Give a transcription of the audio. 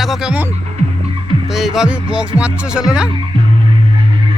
দেখো কেমন। তো এইভাবেই বক্স মারছে ছেলেরা।